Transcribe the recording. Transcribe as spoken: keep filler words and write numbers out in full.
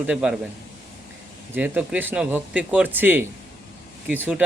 পারবেন। যেহেতু কৃষ্ণ ভক্তি করছি, কিছুটা।